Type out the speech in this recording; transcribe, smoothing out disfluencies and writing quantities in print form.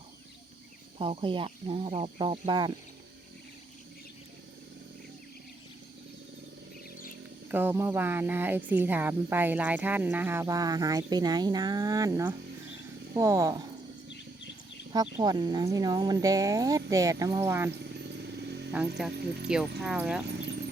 เผาขยะนะรอบรอบบ้าน ก็เมื่อวานนะคะ FC ถามไปหลายท่านนะคะ ว่าหายไปไหนนานเนาะ ก็ พักผ่อนนะพี่น้องมันแดดแดดนะเมื่อวาน หลังจากหยุดเกี่ยวข้าวแล้ว